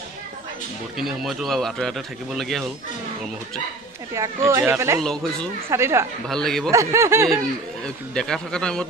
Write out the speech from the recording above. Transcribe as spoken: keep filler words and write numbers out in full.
বহুতখিনি সময়তো আৰু আঁতৰে আঁতৰে থাকিবলগীয়া হ'ল কৰ্মসূত্ৰে। এতিয়া আকৌ আহি পেলাই এতিয়া আকৌ লগ হৈছোঁ। ছাতি ধোৱা। ভাল লাগিব। এই ডেকা থকা টাইমত।